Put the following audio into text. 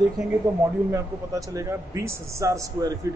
देखेंगे तो मॉड्यूल में आपको पता चलेगा 20,000 स्क्वायर फीट।